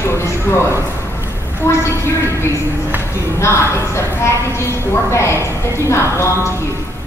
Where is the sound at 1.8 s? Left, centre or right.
Left.